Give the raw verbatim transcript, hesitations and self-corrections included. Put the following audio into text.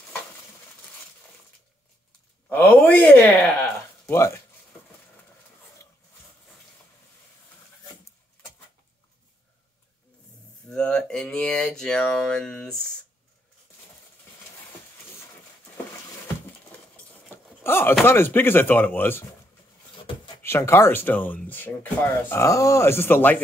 Oh, yeah! What? The Indiana Jones. Oh, it's not as big as I thought it was. Shankara Stones. Shankara Stones. Oh, is this the light?